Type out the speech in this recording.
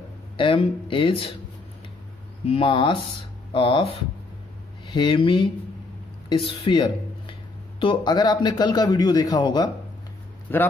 M is mass of hemisphere. तो अगर आपने कल का वीडियो देखा होगा, अगर